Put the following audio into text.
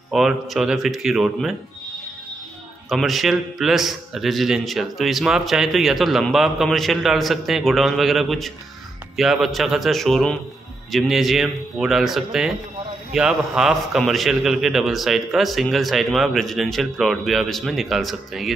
और 14 फीट की रोड में, commercial plus residential. तो इसमें आप चाहें तो या तो लंबा आप कमर्शियल डाल सकते हैं, गोडाउन वगैरह कुछ, या आप अच्छा खासा शोरूम, जिम्नेजियम वो डाल सकते हैं, या आप हाफ कमर्शियल करके डबल साइड का सिंगल साइड में आप रेजिडेंशियल प्लॉट भी आप इसमें निकाल सकते हैं। ये।